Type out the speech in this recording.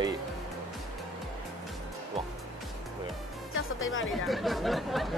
以。哇，叫十杯吗你讲？